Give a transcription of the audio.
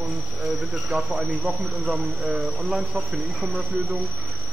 Und sind jetzt gerade vor einigen Wochen mit unserem Online-Shop für eine E-Commerce-Lösung.